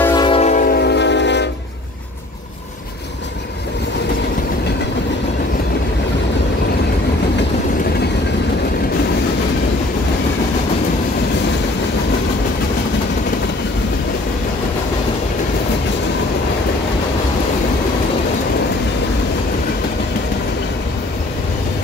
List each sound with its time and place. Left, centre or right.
0.0 s music: centre; by 1.5 s left